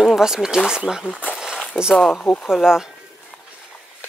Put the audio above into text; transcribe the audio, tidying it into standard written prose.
Irgendwas mit Dings machen. So, Rucola.